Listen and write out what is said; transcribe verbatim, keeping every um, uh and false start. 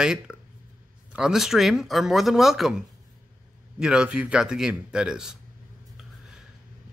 On the stream are more than welcome. You know, if you've got the game, that is.